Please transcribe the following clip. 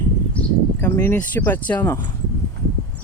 Communist പച്ചാന്നോ?